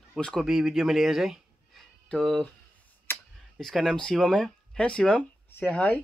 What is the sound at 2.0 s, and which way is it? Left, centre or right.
Speech, centre.